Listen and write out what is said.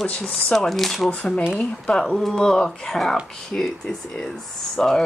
Which is so unusual for me, but look how cute this is. So